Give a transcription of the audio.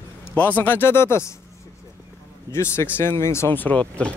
Баасын канча деп атасыз? 180 000 сом сурап атыптыр.